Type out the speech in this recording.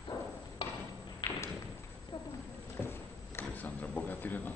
Alexandra Bogatyreva.